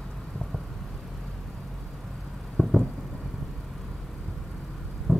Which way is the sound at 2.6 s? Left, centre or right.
Centre.